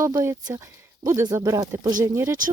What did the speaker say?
Подобається, буде забирати поживні речовини.